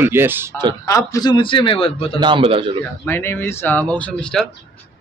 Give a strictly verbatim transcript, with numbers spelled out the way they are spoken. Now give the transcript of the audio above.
Yes, चलो। आप पूछो मुझसे, मैं बता। नाम बताओ, चलो। My name is Mausam Mister.